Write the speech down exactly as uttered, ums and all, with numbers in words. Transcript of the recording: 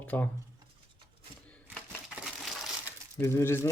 Відрізняється.